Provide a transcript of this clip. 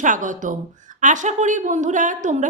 স্বাগতম। আশা করি বন্ধুরা তোমরা